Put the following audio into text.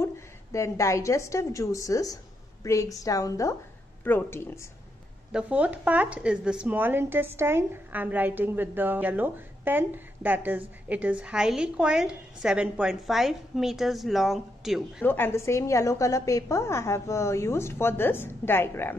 Then digestive juices breaks down the proteins. The fourth part is the small intestine. I'm writing with the yellow pen, that is, it is highly coiled 7.5 meters long tube. And the same yellow color paper I have used for this diagram.